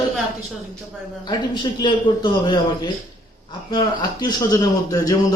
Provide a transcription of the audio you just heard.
আর্থিক সহযোগিতা পাইবে। আরেকটি বিষয় ক্লিয়ার করতে হবে আমাকে, আপনার আত্মীয় স্বজনের মধ্যে যেমন।